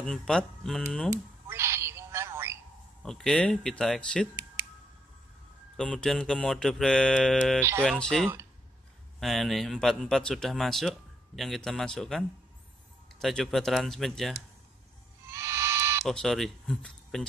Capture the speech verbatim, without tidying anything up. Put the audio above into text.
Empat menu. Oke, kita exit. Kemudian ke mode frekuensi. Nah, ini empat puluh empat sudah masuk yang kita masukkan. Kita coba transmit ya. Oh, sorry.